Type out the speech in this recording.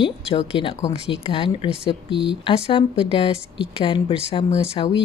Coki nak kongsikan resepi asam pedas ikan bersama sawi.